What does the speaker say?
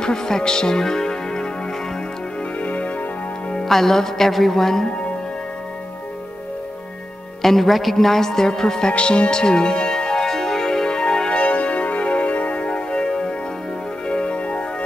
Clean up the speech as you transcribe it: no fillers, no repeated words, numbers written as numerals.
Perfection. I love everyone and recognize their perfection too.